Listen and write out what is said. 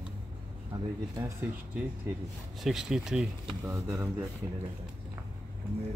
अभी कितना है? 63। 63। 10 दिरहम भी मिलेगा।